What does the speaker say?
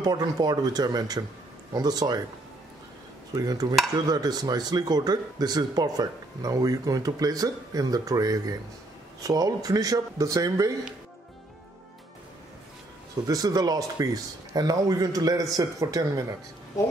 Important part which I mentioned on the side. So you're going to make sure that it's nicely coated. This is perfect. Now we're going to place it in the tray again. So I'll finish up the same way. So this is the last piece. And now we're going to let it sit for 10 minutes.